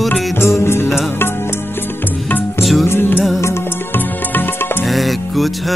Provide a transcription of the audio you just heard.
করে দুললাম চললাম এক গোছা।